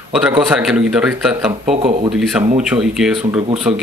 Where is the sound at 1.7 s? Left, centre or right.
Right.